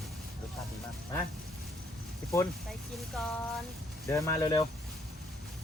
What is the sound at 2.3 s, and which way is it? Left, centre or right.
Speech, centre.